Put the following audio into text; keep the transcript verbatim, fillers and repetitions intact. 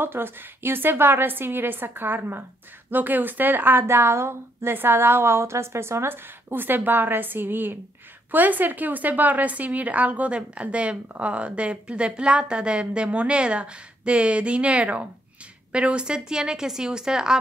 Otros y usted va a recibir esa karma. Lo que usted ha dado, les ha dado a otras personas, usted va a recibir. Puede ser que usted va a recibir algo de, de, uh, de, de plata, de, de moneda, de dinero. Pero usted tiene que, si usted ha